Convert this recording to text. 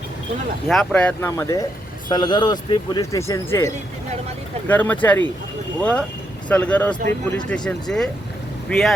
ह्या प्रयत्नामध्ये सलगर वस्ती पोलीस स्टेशनचे कर्मचारी व सलगर वस्ती पोलीस स्टेशनचे PI.